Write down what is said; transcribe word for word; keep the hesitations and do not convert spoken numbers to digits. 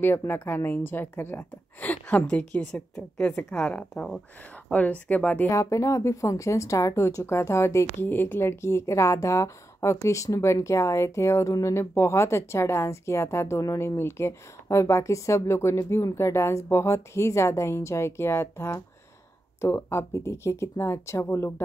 भी अपना खाना एंजॉय कर रहा था। आप देख ही सकते हो कैसे खा रहा था वो। और उसके बाद यहाँ पे ना अभी फंक्शन स्टार्ट हो चुका था और देखिए एक लड़की एक राधा और कृष्ण बन के आए थे और उन्होंने बहुत अच्छा डांस किया था दोनों ने मिलके, और बाकी सब लोगों ने भी उनका डांस बहुत ही ज़्यादा इंजॉय किया था। तो आप भी देखिए कितना अच्छा वो लोग।